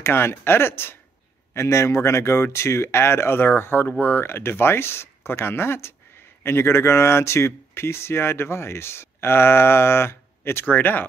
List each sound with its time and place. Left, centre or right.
0.0 s speech: left